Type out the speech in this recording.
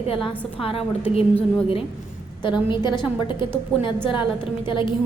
त्याला असं फार आवडतं गेम झोन वगैरे. तर मी त्याला 100% तो पुण्यात जर आला तर मी त्याला घेऊन.